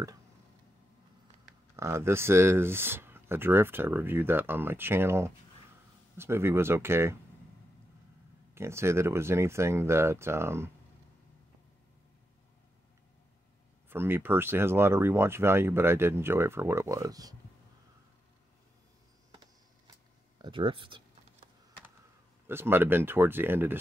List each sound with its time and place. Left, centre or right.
1.8 s speech: centre
8.5 s speech: centre
13.8 s speech: centre
20.3 s speech: right
22.5 s speech: centre